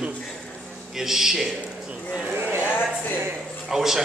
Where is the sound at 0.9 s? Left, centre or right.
Centre.